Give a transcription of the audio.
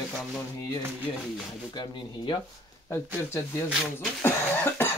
كنظن هي هي هي، هادو كاملين هي. هاد البيرتات ديال زونزو.